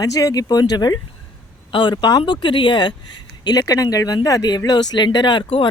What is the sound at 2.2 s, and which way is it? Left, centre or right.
Speech, left.